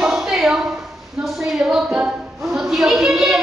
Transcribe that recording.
Posteo, no soy de boca, no tiro.